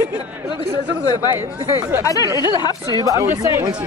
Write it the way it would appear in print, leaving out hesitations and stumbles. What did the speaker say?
As long as we're invited. I don't. It doesn't have to, but I'm just saying.